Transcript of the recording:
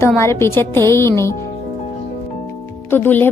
तो हमारे पीछे थे ही नहीं। तो दूल्हे।